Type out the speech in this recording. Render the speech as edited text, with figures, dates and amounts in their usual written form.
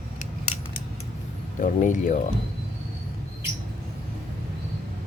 Tornilyo.